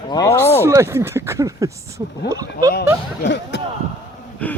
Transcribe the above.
슬라이딩 태클을 했어.